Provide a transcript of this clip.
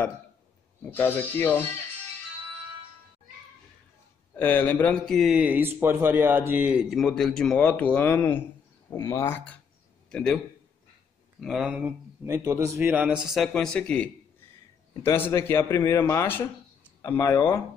No caso aqui, ó. Lembrando que isso pode variar de modelo de moto, ano ou marca, entendeu? Não, nem todas virá nessa sequência aqui. Então essa daqui é a primeira marcha, a maior.